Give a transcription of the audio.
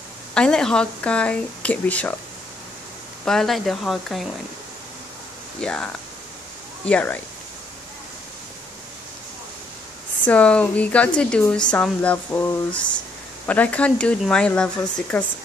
I like Hawkeye, Kate Bishop, but I like the Hawkeye one. Yeah, right. So we got to do some levels, but I can't do my levels because